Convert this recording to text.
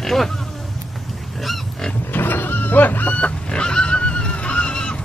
Come on. Come on.